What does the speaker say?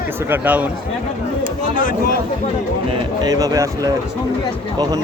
কিছুটা ডাউন, মানে এইভাবে আসলে কখন।